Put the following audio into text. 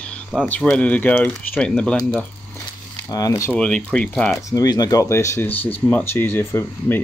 That's ready to go straight in the blender, and it's already pre-packed. And the reason I got this is it's much easier for me.